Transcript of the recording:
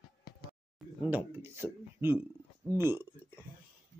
Don't be so.